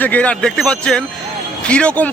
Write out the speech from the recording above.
Gate. আর দেখতে পাচ্ছেন কীরকম।